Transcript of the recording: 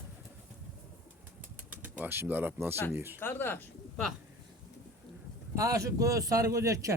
Bak şimdi Arap nasıl iniyor. Kardeş bak. Aa şu göz sarı göz erkek.